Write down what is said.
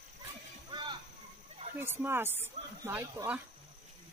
Christmas a hnai tawh a.